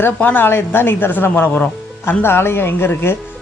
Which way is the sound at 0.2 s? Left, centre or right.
Left.